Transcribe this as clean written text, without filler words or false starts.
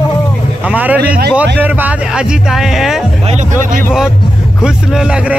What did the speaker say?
हमारे बीच बहुत देर बाद अजीत आए हैं, जो कि बहुत खुश में लग रहे।